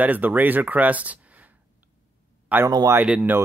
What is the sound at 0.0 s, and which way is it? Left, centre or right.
Speech, right.